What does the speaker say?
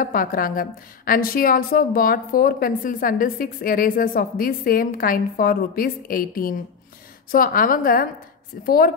பார்க்குறாங்க. And she also bought four pencils and six erasers of the same kind for ₹18. So அவங்க four